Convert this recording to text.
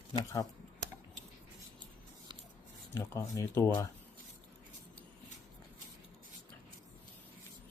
นะครับ แล้วก็นี้ตัว